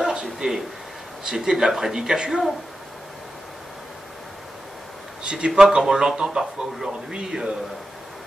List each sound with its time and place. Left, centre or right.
0.0 s a sound: centre
1.2 s a man's voice: centre
5.2 s a man's voice: right